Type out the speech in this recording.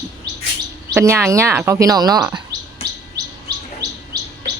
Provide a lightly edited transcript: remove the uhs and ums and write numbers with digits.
เพิ่นย่างยากเนาะพี่น้องเนาะ.